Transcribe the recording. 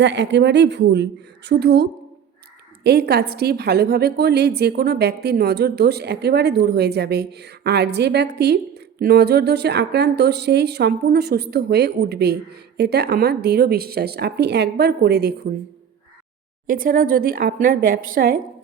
যা একেবারেই ভুল। শুধু এই কাজটি ভালোভাবে করলেই যে কোনো ব্যক্তির নজর দোষ একেবারে দূর হয়ে যাবে, আর যে ব্যক্তি নজর দোষে আক্রান্ত সেই সম্পূর্ণ সুস্থ হয়ে উঠবে। এটা আমার দৃঢ় বিশ্বাস। আপনি একবার করে দেখুন। এছাড়াও যদি আপনার ব্যবসায়।